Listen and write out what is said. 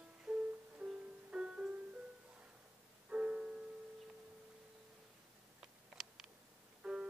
(no speech)